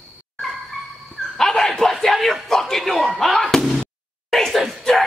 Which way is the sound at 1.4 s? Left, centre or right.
Centre.